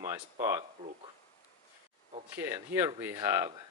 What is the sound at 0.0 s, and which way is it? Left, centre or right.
Speech, centre.